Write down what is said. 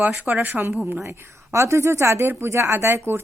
বশ করা সম্ভব নয়। অথচ চাঁদের পূজা আদায় করতে।